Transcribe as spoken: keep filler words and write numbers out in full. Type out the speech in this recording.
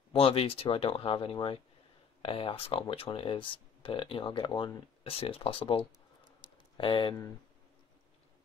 One of these two I don't have anyway. Uh, I've forgotten which one it is, but you know, I'll get one as soon as possible. Um,